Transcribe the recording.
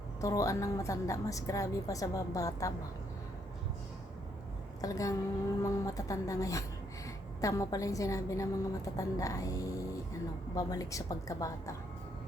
Turuan ng matanda, mas grabe pa sa bata ba. Talagang mga matatanda ngayon. Tama pala yung sinabi ng mga matatanda ay ano, babalik sa pagkabata.